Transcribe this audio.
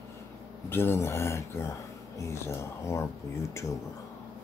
Dylan the Hacker, he's a horrible YouTuber.